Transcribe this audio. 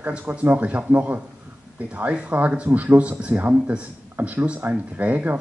Ganz kurz noch, ich habe noch eine Detailfrage zum Schluss. Sie haben das am Schluss ein Gräger